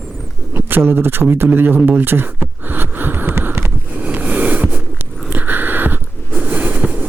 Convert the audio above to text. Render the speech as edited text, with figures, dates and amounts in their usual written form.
চলো দুটো ছবি তুলে দিই যখন বলছে।